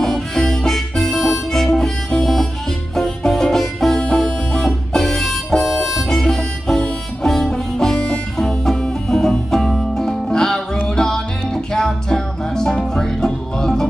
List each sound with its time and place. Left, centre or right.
0.0 s harmonica: centre
3.0 s music: centre
4.0 s harmonica: centre
11.0 s music: centre